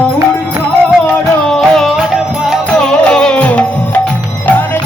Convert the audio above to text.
গৌর চরণ পাবো।